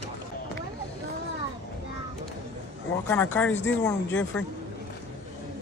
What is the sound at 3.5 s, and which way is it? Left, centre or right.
Speech, left.